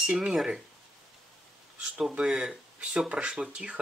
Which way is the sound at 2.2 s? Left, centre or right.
Centre.